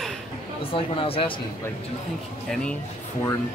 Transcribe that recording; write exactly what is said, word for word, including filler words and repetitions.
It's like when I was asking, like, do you think any foreign